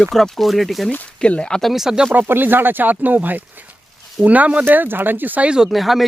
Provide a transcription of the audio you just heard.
Crop cover या ठिकाणी केलं आहे. आता मी सध्या प्रॉपरली झाडाच्या आतनं उभा आहे. उन्हामध्ये झाडांची साईज होत नाही. हा.